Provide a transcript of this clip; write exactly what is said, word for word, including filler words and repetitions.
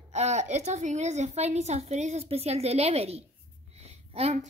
Uh, esta figura es de Five Nights at Freddy's Special Delivery. Um,